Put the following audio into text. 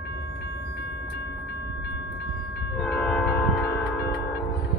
(no speech)